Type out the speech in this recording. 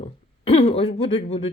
Ось будуть.